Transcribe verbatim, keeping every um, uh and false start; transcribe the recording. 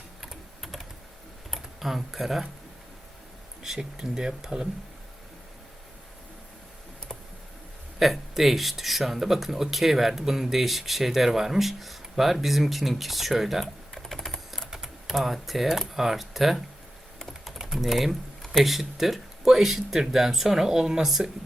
Ankara şeklinde yapalım. Evet, değişti şu anda. Bakın, OK verdi. Bunun değişik şeyler varmış. Var. Bizimkininki şöyle: A T artı name eşittir. Bu eşittirden sonra olması.